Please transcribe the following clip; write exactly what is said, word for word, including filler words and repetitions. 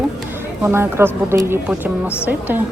Вона якраз буде її потім носити.